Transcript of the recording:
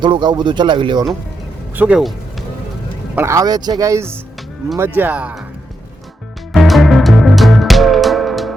થોડુંક આવું બધું ચલાવી લેવાનું, શું કેવું? પણ આવે છે ગાઈઝ મજા.